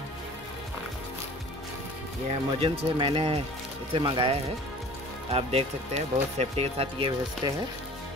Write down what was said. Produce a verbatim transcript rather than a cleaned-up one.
ये अमेजन से मैंने इसे मंगाया है। आप देख सकते हैं बहुत सेफ्टी के साथ ये भेजते हैं।